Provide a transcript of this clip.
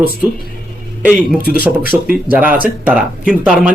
প্রস্তুত এই মুক্তিযুদ্ধ সপক্ষে শক্তি যারা আছে তারা। কিন্তু তার মানে